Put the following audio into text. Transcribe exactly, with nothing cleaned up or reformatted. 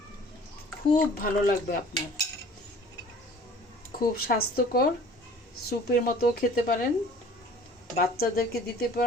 খুব ভালো লাগবে আপনার। খুব স্বাস্থ্যকর, স্যুপের মতো খেতে পারেন, বাচ্চাদেরকে দিতে পারেন।